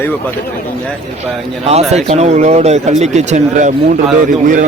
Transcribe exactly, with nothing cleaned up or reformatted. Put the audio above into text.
Live பார்த்துட்டு இருக்கீங்க. இப்போ இங்கே ஆசை கனவுகளோடு பள்ளிக்கு சென்ற மூன்று பேர் உயிரிழ.